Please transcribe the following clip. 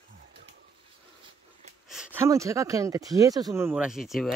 삼은 제가 캐는데 뒤에서 숨을 몰아쉬지 왜.